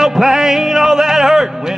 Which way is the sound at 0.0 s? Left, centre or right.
Centre.